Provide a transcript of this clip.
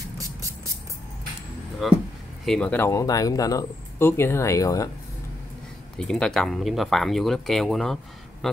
Đó. Khi mà cái đầu ngón tay của chúng ta nó ướt như thế này rồi á, thì chúng ta cầm, chúng ta phạm vô cái lớp keo của nó.